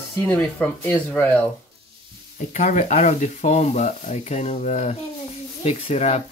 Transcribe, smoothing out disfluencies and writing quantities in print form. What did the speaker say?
Scenery from Israel. I carve it out of the foam, but I kind of fix it up.